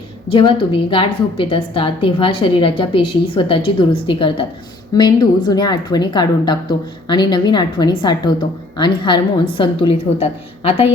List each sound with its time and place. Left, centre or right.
0.3 s a woman's voice: centre